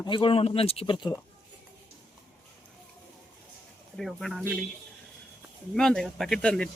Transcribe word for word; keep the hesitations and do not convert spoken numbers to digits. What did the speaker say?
ನಾಯಿಗಳು ನೋಡಿದ್ರೆ ನಂಜಿಕೆ ಬರ್ತದ. ಸರಿ, ಹೋಗೋಣ ಅಂಗಡಿಗೆ. ಒಮ್ಮೆ ಒಂದು ಐವತ್ತು ಪ್ಯಾಕೆಟ್ ತಂದೀನಿ.